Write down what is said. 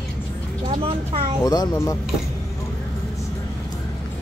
Hold on, Mama.